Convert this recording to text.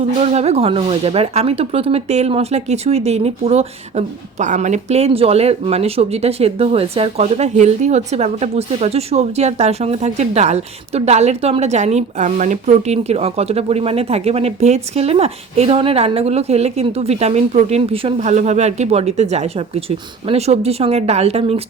সুন্দরভাবে ঘন হয়ে যাবে। আর আমি তো প্রথমে তেল মশলা কিছুই দিইনি, পুরো মানে প্লেন জলে মানে সবজিটা সেদ্ধ হয়েছে। আর কতটা হেলদি হচ্ছে ব্যাপারটা বুঝতে পারছো, সবজি আর তার সঙ্গে থাকছে ডাল। তো ডালের তো আমরা জানি মানে প্রোটিন কতটা পরিমাণে থাকে, মানে ভেজ খেলে না এই ধরনের রান্নাগুলো খেলে কিন্তু ভিটামিন প্রোটিন ভীষণ ভালোভাবে আর কি বডিতে যায় সব কিছুই, মানে সবজির সঙ্গে ডালটা মিক্সড।